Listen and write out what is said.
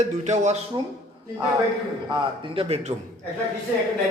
দুইটা ওয়াশরুম আর তিনটা বেডরুম। একটা কিচেন, একটা।